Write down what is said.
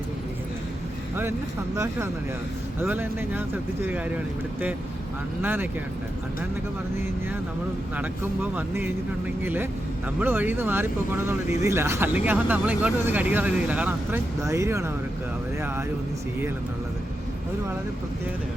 അവരെന്നെ സന്തോഷമാണെന്നറിയാം. അതുപോലെ തന്നെ ഞാൻ ശ്രദ്ധിച്ചൊരു കാര്യമാണ്, ഇവിടുത്തെ അണ്ണാനൊക്കെ ഉണ്ട്. അണ്ണാനെന്നൊക്കെ പറഞ്ഞു കഴിഞ്ഞാൽ നമ്മൾ നടക്കുമ്പോൾ വന്നു കഴിഞ്ഞിട്ടുണ്ടെങ്കിൽ നമ്മൾ വഴിയിൽ നിന്ന് മാറിപ്പോക്കണമെന്നുള്ള രീതിയിലാണ്, അല്ലെങ്കിൽ അവൻ നമ്മളിങ്ങോട്ട് വന്ന് കടിക്കാൻ രീതിയില്ല. കാരണം അത്രയും ധൈര്യമാണ് അവർക്ക്, അവരെ ആരും ഒന്നും ചെയ്യലെന്നുള്ളത്. അതൊരു വളരെ പ്രത്യേകതയാണ്.